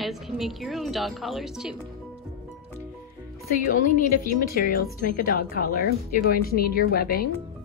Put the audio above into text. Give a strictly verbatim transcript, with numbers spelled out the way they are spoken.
Guys can make your own dog collars too. So you only need a few materials to make a dog collar. You're going to need your webbing.